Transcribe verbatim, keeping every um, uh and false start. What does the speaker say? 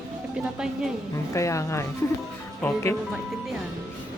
Eh, pinatay niya eh. Hmm, kaya nga eh. Okay. Hindi mo maintindihan.